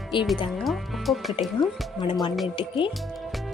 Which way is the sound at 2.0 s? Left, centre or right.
Centre.